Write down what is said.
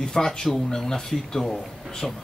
Vi faccio un affitto, insomma,